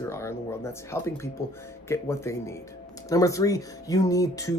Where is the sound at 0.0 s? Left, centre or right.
Centre.